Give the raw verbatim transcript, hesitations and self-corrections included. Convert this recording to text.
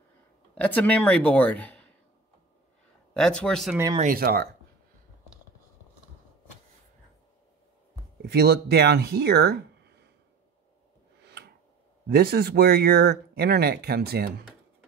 That's a memory board. That's where some memories are. If you look down here, this is where your internet comes in.